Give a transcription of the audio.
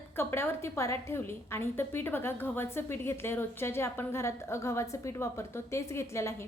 कपड्यावरती परात ठेवली आणि इथं पीठ बघा, गव्हाचं पीठ घेतलंय. रोजच्या जे आपण घरात गव्हाचं पीठ वापरतो तेच घेतलेलं आहे.